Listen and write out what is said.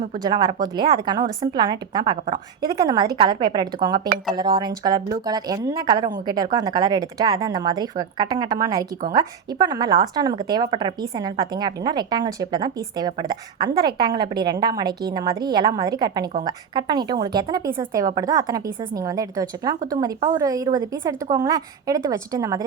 பூஜைலாம் வரப்போகுது இல்லையா, அதுக்கான ஒரு சிம்பிளான டிப் தான் பார்க்க போகிறோம். இதுக்கு இந்த மாதிரி கலர் பேப்பர் எடுத்துக்கோங்க. Pink colour, orange colour, blue colour, என்ன கலர் உங்ககிட்ட இருக்கோ அந்த கலர் எடுத்துட்டு அதை அந்த மாதிரி கட்டம் கட்டமாக நறுக்கிக்கோங்க. இப்போ நம்ம லாஸ்ட்டாக நமக்கு தேவைப்படுற பீஸ் என்னன்னு பார்த்தீங்க அப்படின்னா ரெக்டாங்கிள் ஷேப்பில் தான் பீஸ் தேவைப்படுது. அந்த ரெக்டாங்கிள் அப்படி ரெண்டாக மடக்கி இந்த மாதிரி இலை மாதிரி கட் பண்ணிக்கோங்க. கட் பண்ணிவிட்டு உங்களுக்கு எத்தனை பீசஸ் தேவைப்படுதோ அத்தனை பீசஸ் நீங்கள் வந்து எடுத்து வச்சுக்கலாம். குத்து மதிப்பாக ஒரு 20 பீஸ் எடுத்துக்கோங்களேன். எடுத்து வச்சுட்டு இந்த மாதிரி